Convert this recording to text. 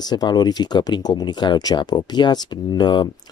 Se valorifică prin comunicarea cu cei apropiați, prin